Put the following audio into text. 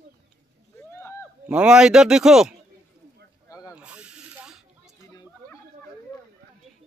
मामा इधर देखो।